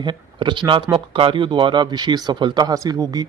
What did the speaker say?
हैं। रचनात्मक कार्यों द्वारा विशेष सफलता हासिल होगी।